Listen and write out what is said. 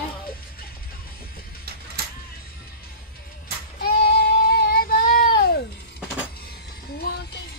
Ever. Want this.